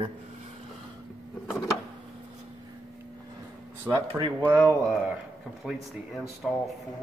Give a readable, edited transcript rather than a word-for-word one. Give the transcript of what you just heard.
So that pretty well completes the install for